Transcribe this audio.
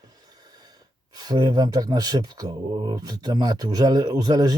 Powiem wam tak na szybko te tematy. Uzależnienie.